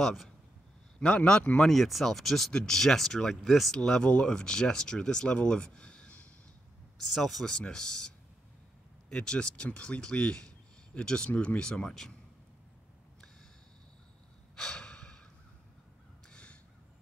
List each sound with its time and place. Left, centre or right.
0.0 s speech: centre
0.9 s speech: centre
1.7 s speech: centre
3.7 s speech: centre
7.0 s speech: centre
9.1 s speech: centre
14.5 s breathing: centre
16.3 s crow: centre